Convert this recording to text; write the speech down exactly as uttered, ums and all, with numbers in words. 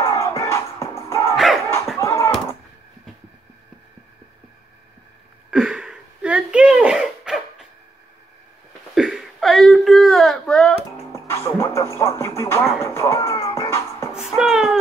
You can't. Why you do that, bro? So what the fuck you be wildin' for? Smile.